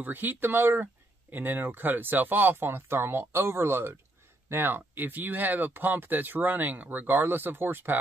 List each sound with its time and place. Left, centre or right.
0.0 s speech: right